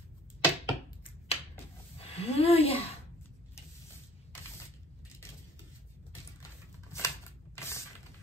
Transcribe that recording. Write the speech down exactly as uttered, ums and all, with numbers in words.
Oh, yeah.